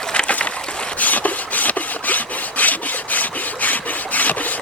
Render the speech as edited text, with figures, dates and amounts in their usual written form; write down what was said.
(no speech)